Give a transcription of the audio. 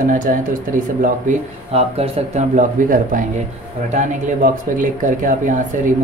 करना चाहें तो इस तरीके से ब्लॉक भी आप कर सकते हैं और ब्लॉक भी कर पाएंगे। और हटाने के लिए बॉक्स पे क्लिक करके आप यहाँ से रिमूव।